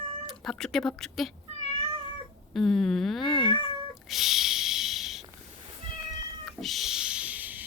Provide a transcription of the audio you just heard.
밥 줄게, 밥 줄게. 쉬. 쉬.